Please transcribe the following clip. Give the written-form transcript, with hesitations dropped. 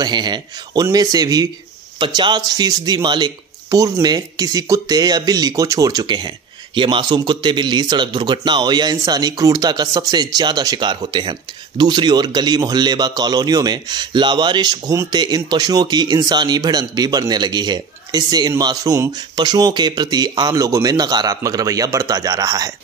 रहे हैं, उनमें से भी 50% मालिक पूर्व में किसी कुत्ते या बिल्ली को छोड़ चुके हैं। ये मासूम कुत्ते बिल्ली सड़क दुर्घटनाओं या इंसानी क्रूरता का सबसे ज्यादा शिकार होते हैं। दूसरी ओर गली मोहल्ले व कॉलोनियों में लावारिश घूमते इन पशुओं की इंसानी भिड़ंत भी बढ़ने लगी है। इससे इन मासूम पशुओं के प्रति आम लोगों में नकारात्मक रवैया बढ़ता जा रहा है।